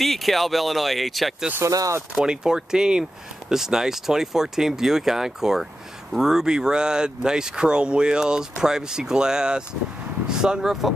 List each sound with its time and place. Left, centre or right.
0.0 s speech: centre
1.6 s speech: right
2.2 s speech: centre